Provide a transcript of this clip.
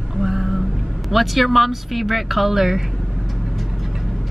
Wow. What's your mom's favorite color?